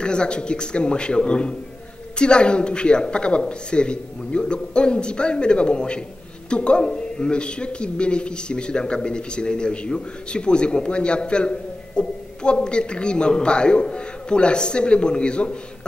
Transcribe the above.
Transaction qui est extrêmement chère pour lui. Ti l'argent touché n'est pas capable de servir moun yo. Donc on ne dit pas une main de pas bon marché. Tout comme monsieur qui bénéficie, monsieur dame qui bénéficie de l'énergie, supposé comprendre, il a fait au propre détriment pas yo, pour la simple et bonne raison.